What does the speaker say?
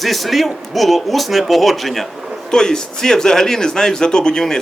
Зі слів було усне погодження. Тобто ці взагалі не знають за то будівництво.